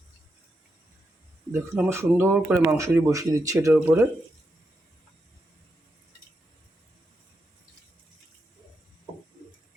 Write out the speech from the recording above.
দেখুন আমরা সুন্দর করে মাংসটি বসিয়ে দিচ্ছি এটার উপরে।